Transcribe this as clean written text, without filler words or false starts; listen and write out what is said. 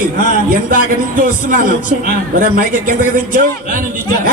ఎందాక నుంచి వస్తున్నాను. ఒరే మైక్ కిందకి దించు.